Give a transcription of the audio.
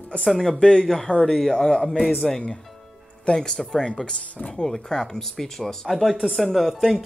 Sending a big, hearty, amazing thanks to Frank, because holy crap, I'm speechless. I'd like to send a thank